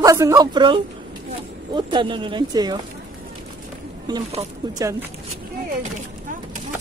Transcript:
Pas ngobrol udan ngono nang yo. Menyemprot hujan.